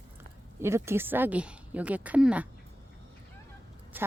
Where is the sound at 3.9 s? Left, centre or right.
Centre.